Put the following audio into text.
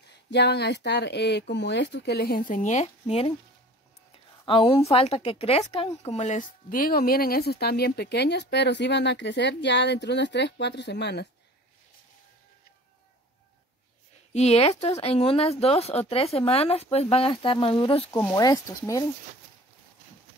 Ya van a estar como estos que les enseñé, miren. Aún falta que crezcan, como les digo, miren, esos están bien pequeños, pero sí van a crecer ya dentro de unas 3, 4 semanas. Y estos en unas 2 o 3 semanas pues van a estar maduros como estos, miren.